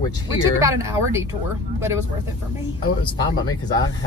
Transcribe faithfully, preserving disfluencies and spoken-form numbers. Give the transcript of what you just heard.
Which here, We took about an hour detour, but it was worth it for me. Oh, it was fine by me because I